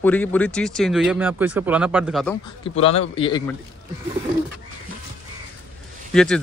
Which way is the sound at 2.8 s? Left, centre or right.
Centre.